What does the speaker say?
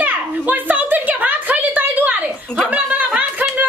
ओइ सौतिन के भात खैली तै दुआरे हमरा वाला भात खैली।